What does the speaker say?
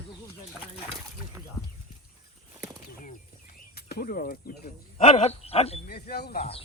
Hot hot hot.